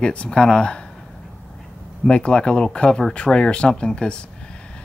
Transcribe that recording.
Get some kind of, make like a little cover tray or something, because